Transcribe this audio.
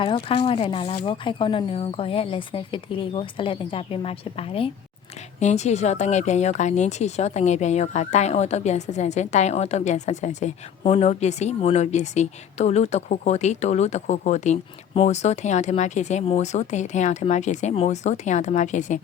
တော့ခိုင်းဝတဲ့နာလာဘောခိုက်ကောနော်နွန်ကောရဲ့ lesson 50လေးကိုဆက်လက်တင်ပြပေးမှာဖြစ်ပါတယ်။နင်းချီလျှောတငယ်ပြန်ယောဂနင်းချီလျှောတငယ်ပြန်ယောဂတိုင်အောတုတ်ပြန်ဆက်ဆံခြင်းတိုင်အောတုတ်ပြန်ဆက်ဆံခြင်းမိုနိုပစ္စည်းမိုနိုပစ္စည်းတိုလူတခုခိုသည်တိုလူတခုခိုသည်မိုဆိုးထင်အောင်ထမဖြစ်ခြင်းမိုဆိုးထင်အောင်ထမဖြစ်ခြင်းမိုဆိုးထင်အောင်ထမဖြစ်ခြင်း။